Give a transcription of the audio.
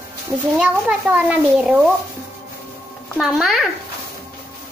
Di sini aku pakai warna biru. Mama.